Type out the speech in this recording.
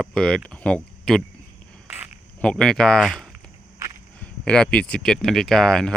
เปิด 6.6 นาฬิกา เวลาปิด 17 นาฬิกานะครับ